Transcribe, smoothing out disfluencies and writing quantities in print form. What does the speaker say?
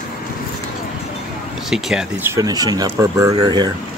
See Kathy's finishing up her burger here.